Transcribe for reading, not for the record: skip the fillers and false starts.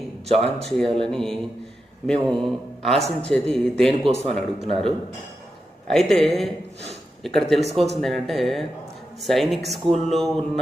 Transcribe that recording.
Join చేయాలని మేము ఆశించేది దేనికోసం అని అడుగుతున్నారు. అయితే ఇక్కడ తెలుసుకోవాల్సింది ఏంటంటే, సైనిక్ స్కూల్లో ఉన్న